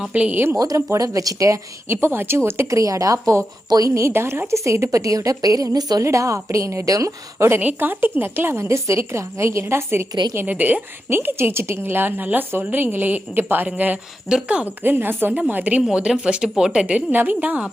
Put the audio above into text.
மாப்பிள்ளையே மோதிரம் போட வச்சுட்டேன், இப்போ வாச்சு ஒத்துக்கிறியாடா, போய் நீ தாராஜ் சேதுபதியோட பேருன்னு சொல்லுடா அப்படின்னதும் உடனே கார்த்திக் நக்கலா வந்து சிரிக்கிறாங்க. என்னடா சிரிக்கிற, என்னது நீங்க ஜெயிச்சிட்டீங்களா, நல்லா சொல்றீங்களே, இங்க பாருங்க துர்காவுக்கு நான் சொன்ன மாதிரி மோதிரம் ஃபர்ஸ்ட் போட்டது நவீன் தான்.